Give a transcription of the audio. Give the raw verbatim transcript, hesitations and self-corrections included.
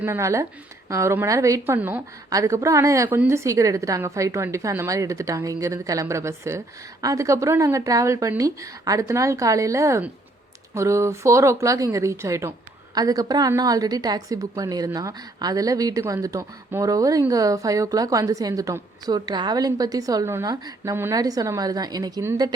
ரொம்ப நேரம் வெயிட் பண்ணோம். அதுக்கப்புறம் ஆனால் கொஞ்சம் சீக்கிரம் எடுத்துட்டாங்க, five twenty five அந்த மாதிரி எடுத்துட்டாங்க இங்கேருந்து கிளம்புற பஸ்ஸு. அதுக்கப்புறம் நாங்கள் ட்ராவல் பண்ணி அடுத்த நாள் காலையில் ஒரு ஃபோர் ஓ கிளாக் இங்கே ரீச் ஆகிட்டோம். அதுக்கப்புறம் அண்ணா already taxi book பண்ணியிருந்தான், அதில் வீட்டுக்கு வந்துட்டோம். மோரோவர் இங்கே ஃபைவ் ஓ கிளாக் வந்து சேர்ந்துட்டோம். ஸோ ட்ராவலிங் பற்றி சொல்லணுன்னா நான் முன்னாடி சொன்ன மாதிரி தான் எனக்கு இந்த.